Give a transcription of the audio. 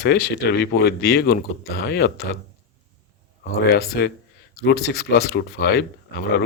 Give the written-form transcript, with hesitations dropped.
সেটার বিপরীত দিয়ে গুণ করতে হয়, অর্থাৎ হরে আছে √6 প্লাস √5, আমরা।